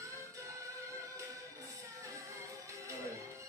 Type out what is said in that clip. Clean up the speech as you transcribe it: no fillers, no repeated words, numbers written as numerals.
Okay.